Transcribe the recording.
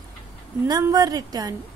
None were returned.